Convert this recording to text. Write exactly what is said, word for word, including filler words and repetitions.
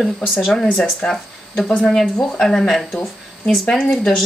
Wyposażony zestaw do poznania dwóch elementów niezbędnych do